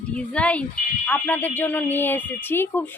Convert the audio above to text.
Design আপনাদের জন্য নিয়ে এসেছি। খুব।